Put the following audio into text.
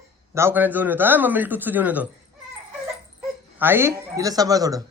दवाखान्यात जाऊन येतो. हा, मम्मीला टुचू देऊन येतो. आई, हिला सांभाळ थोडं.